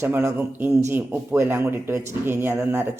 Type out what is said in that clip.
പച്ചമുളകും ഇഞ്ചിയും ഉപ്പും എല്ലാം കൂടി ഇട്ട് വെച്ചിരിക്കുക. ഇനി അതൊന്ന് അരച്ച്.